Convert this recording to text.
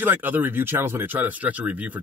You like other review channels when they try to stretch a review for